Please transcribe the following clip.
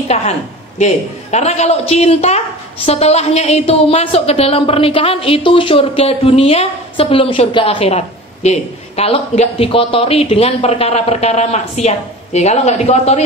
Pernikahan. Oke. Karena kalau cinta setelahnya itu masuk ke dalam pernikahan, itu surga dunia sebelum surga akhirat. Oke. Kalau nggak dikotori dengan perkara-perkara maksiat. Oke. Kalau nggak dikotori.